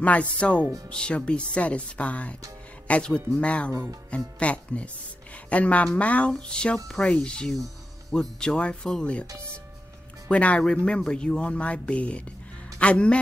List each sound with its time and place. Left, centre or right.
0.0 s speech: centre
10.3 s speech: centre